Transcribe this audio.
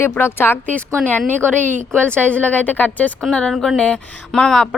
ఇప్పుడు ఒక చాక్ తీసుకొని అన్నీ కూడా ఈక్వల్ సైజులోకి అయితే కట్ చేసుకున్నారు అనుకోండి, మనం.